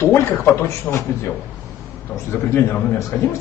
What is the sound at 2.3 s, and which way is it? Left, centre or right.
Speech, left.